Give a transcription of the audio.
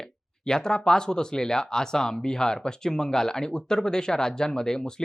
यात्रा पास होत असलेल्या आसाम, बिहार, पश्चिम बंगाल आणि उत्तर प्रदेश या राज्यांमध्ये मुस्लिम